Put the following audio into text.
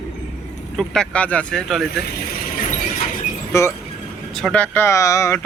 টুকটাক কাজ আছে ট্রলিতে। তো ছোট একটা।